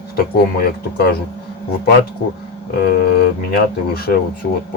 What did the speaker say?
В такому, як то кажуть, випадку міняти лише оцю от.